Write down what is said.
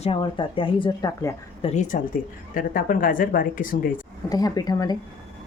आवडतात त्याही जर टाकल्या तरीही चालतील. तर आता आपण गाजर बारीक किसून घ्यायचं. आता ह्या पिठामध्ये.